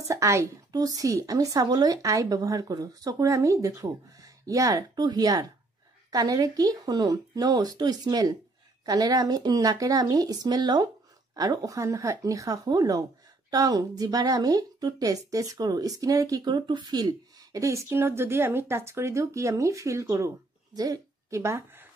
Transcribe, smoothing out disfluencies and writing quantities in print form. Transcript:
I, two চি, আমি চাবলৈ I ব্যৱহাৰ কৰোঁ, চকুৰে আমি দেখোঁ। ইয়াৰ, টু হিয়াৰ, কাণেৰে কি শুনো। Nose, two smell, কাণেৰে আমি, নাকেৰে আমি স্মেল লওঁ আৰু উশাহ নিশাহো লওঁ। টং, জিভাৰে আমি two test, test কৰোঁ। স্কিনেৰে কি কৰোঁ? To feel. এতিয়া স্কিনত যদি আমি টাচ কৰি দিওঁ, কি আমি ফিল কৰোঁ যে কিবা।